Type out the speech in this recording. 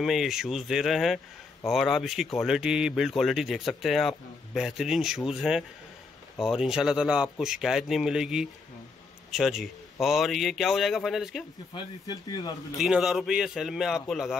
में ये शूज़ दे रहे हैं और आप इसकी quality, build quality देख सकते हैं आप, बेहतरीन शूज़ हैं और इंशाअल्लाह ताला आपको शिकायत नहीं मिलेगी। अच्छा जी, और ये क्या हो जाएगा फाइनल इसके? इसके फाइनल सेल 3000 रुपये। 3000 रुपये ये सेल में आपको लगा।